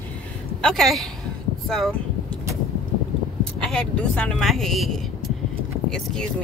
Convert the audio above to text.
Okay, so I had to do something in my head. Excuse me.